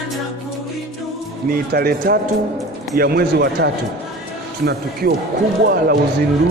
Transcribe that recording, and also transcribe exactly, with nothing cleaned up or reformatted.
Ni tarehe tatu ya mwezi wa tatu, tuna tukio kubwa la uzinduzi.